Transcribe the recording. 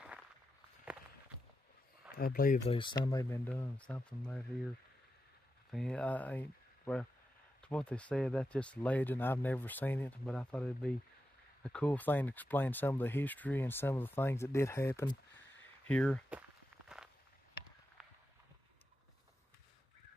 I believe there's somebody been doing something right here. I ain't, well, it's what they said, that's just legend. I've never seen it, but I thought it'd be a cool thing to explain some of the history and some of the things that did happen here.